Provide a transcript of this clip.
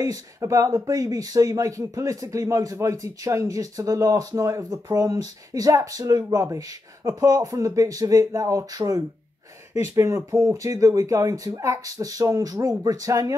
About the BBC making politically motivated changes to the last night of the Proms is absolute rubbish, apart from the bits of it that are true. It's been reported that we're going to axe the songs Rule Britannia.